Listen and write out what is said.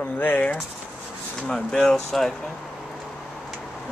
From there, this is my bell siphon.